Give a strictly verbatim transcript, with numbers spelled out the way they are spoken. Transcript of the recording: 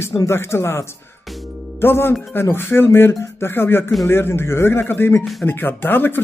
Een dag te laat. Dat dan en nog veel meer, dat gaan we je kunnen leren in de Geheugenacademie. En ik ga dadelijk